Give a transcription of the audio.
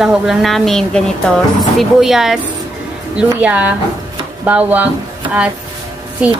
Sahog lang namin ganito. Sibuyas, luya, bawang, at sili.